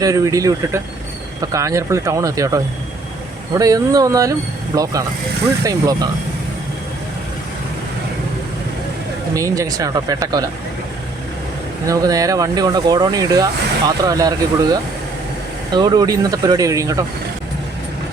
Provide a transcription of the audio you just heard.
ഒരു വീഡിയോയിൽ വിട്ടിട്ട് ഇപ്പോൾ കാഞ്ഞിരപ്പള്ളി ടൗൺ എത്തി കേട്ടോ. ഇവിടെ എന്ന് വന്നാലും ബ്ലോക്കാണ്, ഫുൾ ടൈം ബ്ലോക്കാണ്. മെയിൻ ജംഗ്ഷനാണ് കേട്ടോ പേട്ടക്കവല. ഇനി നമുക്ക് നേരെ വണ്ടി കൊണ്ട് ഗോഡൗണിൽ ഇടുക, പാത്രം എല്ലാം ഇറക്കി കൊടുക്കുക. അതോടുകൂടി ഇന്നത്തെ പരിപാടി കഴിയും കേട്ടോ.